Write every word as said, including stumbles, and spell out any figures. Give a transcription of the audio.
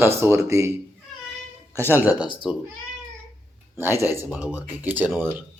असतो वरती? कशाला जात असतो? नाही जायचं बाळा वरती किचनवर.